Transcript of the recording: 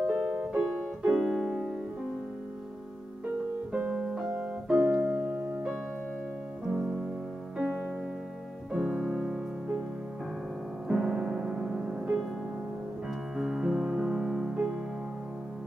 (no speech)